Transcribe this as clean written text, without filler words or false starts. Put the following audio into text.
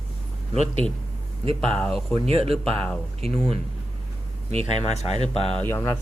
รถติดหรือเปล่า คนเยอะหรือเปล่าที่นู่น มีใครมาสายหรือเปล่า ยอมรับ